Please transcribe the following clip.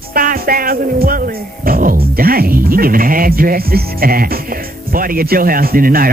5,000 in Woodland. Oh, dang. You giving addresses? Party at your house then tonight.